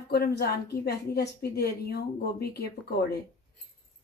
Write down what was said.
आपको रमज़ान की पहली रेसिपी दे रही हूँ, गोभी के पकौड़े।